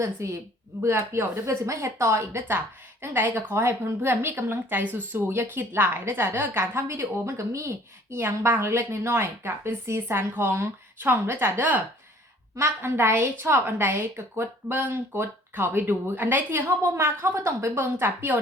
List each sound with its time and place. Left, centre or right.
0.0 s a woman's voice: right
17.9 s speech: right